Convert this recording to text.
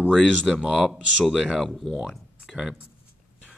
Raise them up so they have 1, okay?